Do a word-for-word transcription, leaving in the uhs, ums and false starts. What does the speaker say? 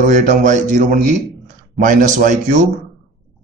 ये term Y zero बन गई, minus Y cube.